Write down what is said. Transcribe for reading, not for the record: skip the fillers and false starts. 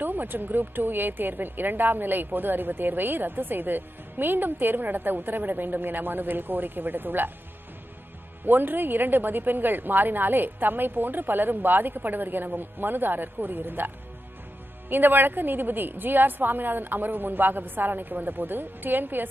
2 மற்றும் group 2A தேர்வின் இரண்டாம் நிலை பொது அறிவு தேர்வை ரத்து செய்து மீண்டும் தேர்வு நடத்த உத்தரவிட வேண்டும் என மனுவில் கோரிக்கை விடுத்துள்ளார். 1, 2 மதிப்பெண்கள் மாறினாலே தம்மை போன்று பலரும் பாதிக்கப்படுவர் எனவும் மனுதாரர் கூறியிருந்தார். இந்த வழக்கு நீதிபதி GR Swaminathan அமர்வு முன்பாக விசாரணைக்கு வந்தபோது TNPSC.